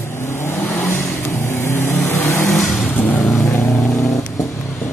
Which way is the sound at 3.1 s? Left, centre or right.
Centre.